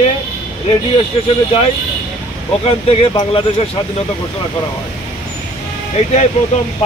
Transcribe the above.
Radio স্টেশনে যাই, ওখান থেকে বাংলাদেশের স্বাধীনতা ঘোষণা করা হয়। এইটাই প্রথম।